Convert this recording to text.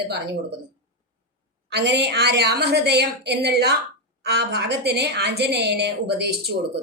പറഞ്ഞു കൊടുക്കുന്നു. അങ്ങനെ ആ രാമഹൃദയം എന്നുള്ള ആ ഭാഗത്തിനെ ആഞ്ജനേയന് ഉപദേശിച്ചു കൊടുക്കുന്നു.